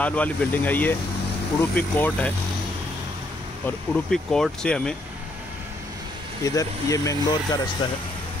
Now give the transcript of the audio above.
लाल वाली बिल्डिंग है, ये उडुपी कोर्ट है और उडुपी कोर्ट से हमें इधर ये मैंगलोर का रास्ता है।